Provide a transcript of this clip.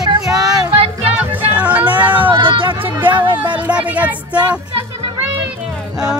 Go. Oh no, the ducks are going, but Labby got stuck. Oh.